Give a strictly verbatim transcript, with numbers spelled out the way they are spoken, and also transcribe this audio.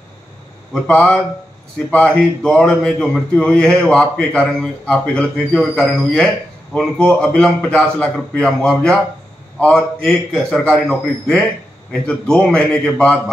उत्पाद सिपाही दौड़ में जो मृत्यु हुई है वो आपके कारण, आपके गलत नीतियों के कारण हुई है। उनको अविलंब पचास लाख रुपया मुआवजा और एक सरकारी नौकरी दें, नहीं तो दो महीने के बाद।